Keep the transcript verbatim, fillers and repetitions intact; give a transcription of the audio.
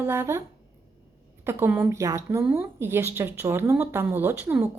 В такому м'ятному, є ще в чорному та молочному.